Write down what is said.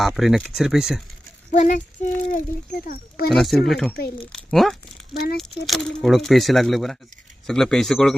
बापरे, नक्कीच रे पैसे. बनासचे वेगळे ठेव. 50चे वेगळे ठेव. पहिले. हं? बनासचे पहिले. कोडक पैसे लागले बरं, सगळं पैसे कोडक.